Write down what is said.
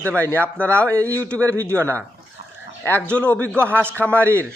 পাইনি। আপনারাও এই ইউটিউবের ভিডিও না, একজন অভিজ্ঞ হাঁস খামারির।